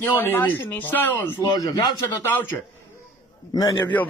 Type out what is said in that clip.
Ni on nije ništa. Šta je on složio? Gravče da tavče? Meni je bio.